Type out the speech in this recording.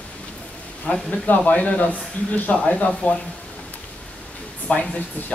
Hat mittlerweile das biblische Alter von 62